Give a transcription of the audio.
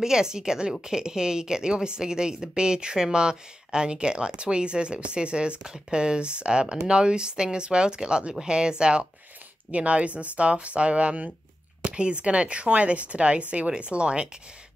But yes, you get the little kit here. You get the obviously the beard trimmer, and you get like tweezers, little scissors, clippers, a nose thing as well to get like the little hairs out your nose and stuff. So he's going to try this today, see what it's like.